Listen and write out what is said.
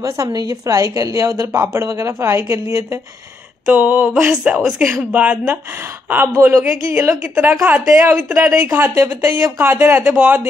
बस हमने ये फ्राई कर लिया, उधर पापड़ वगैरह फ्राई कर लिए थे। तो बस उसके बाद ना आप बोलोगे कि ये लोग कितना खाते हैं, अब इतना नहीं खाते, पता है ये खाते रहते बहुत।